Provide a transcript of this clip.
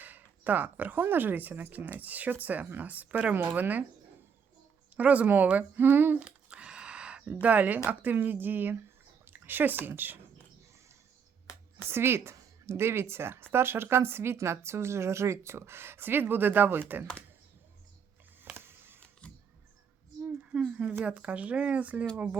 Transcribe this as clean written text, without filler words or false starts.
Так, Верховна Жриця на кінець. Що це у нас? Перемовини, розмови. Далі активні дії. Щось інше. Світ. Дивіться, старший аркан світ на цю жрицю. Світ буде давити. Дев'ятка жезлів.